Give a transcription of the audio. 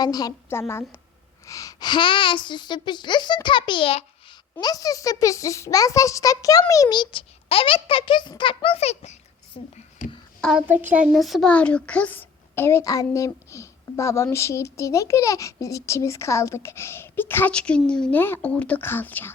Ben hep zaman. He, süslü püslüsün tabii. Ne süslü püslüsü? Ben saç takıyor muyum hiç? Evet takıyorsun, takma saç. Alttakiler nasıl bağırıyor kız? Evet, annem babam işe gittiğine göre biz ikimiz kaldık. Birkaç günlüğüne orada kalacağız.